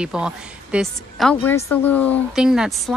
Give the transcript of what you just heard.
People, this, oh, where's the little thing that slides?